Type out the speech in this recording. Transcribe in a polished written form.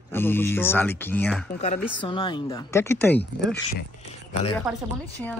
Tá bom, e Zaliquinha. Com cara de sono ainda. O que é que tem? Oxê. Galera. Ia parecer bonitinha, né?